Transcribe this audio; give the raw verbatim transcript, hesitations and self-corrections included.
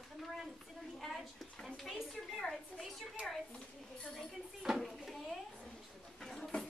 Come around and sit on the edge and face your parents, face your parents so they can see you, okay?